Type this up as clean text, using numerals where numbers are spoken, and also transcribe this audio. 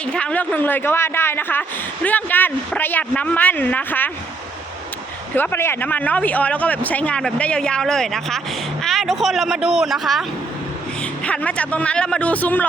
อีกทางเลือกหนึ่งเลยก็ว่าได้นะคะ เรื่องการประหยัดน้ำมันนะคะ ถือว่าประหยัดน้ำมันเนาะวีออแล้วก็แบบใช้งานแบบได้ยาวๆเลยนะคะ ทุกคนเรามาดูนะคะ ถัดมาจากตรงนั้นเรามาดูซุ้มล้อ